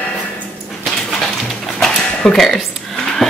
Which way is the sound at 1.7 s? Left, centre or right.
Centre.